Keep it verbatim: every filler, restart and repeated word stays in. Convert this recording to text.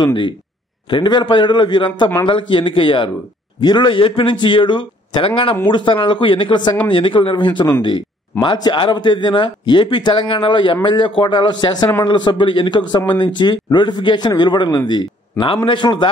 ఉంది. రెండు వేల పదిహేడులో వీరంతా మండలికి ఎన్నికయ్యారు. వీరిలో ఏపీ నుంచి ఏడు, తెలంగాణ మూడు స్థానాలకు ఎన్నికల సంఘం ఎన్నికలు నిర్వహించనుంది. మార్చి ఆరవ తేదీన ఏపీ తెలంగాణలో ఎమ్మెల్యే కోటాలో శాసనమండలి సభ్యుల ఎన్నికకు సంబంధించి నోటిఫికేషన్ వెలువడనుంది. నామినేషన్లు.